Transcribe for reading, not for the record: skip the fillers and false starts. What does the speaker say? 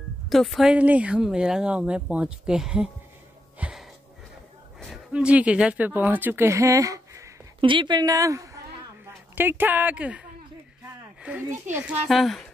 तो फाइनली हम मेरा गांव में पहुंच चुके हैं, जी के घर पे पहुंच चुके हैं। जी प्रणाम। ठीक ठाक। हाँ।